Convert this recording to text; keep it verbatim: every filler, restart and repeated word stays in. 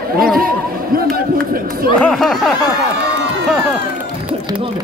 Okay, you're my boyfriend. Sorry. 죄송합니다.